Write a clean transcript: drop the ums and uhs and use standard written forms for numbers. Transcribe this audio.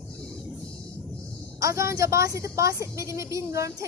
Az önce bahsedip bahsetmediğimi bilmiyorum.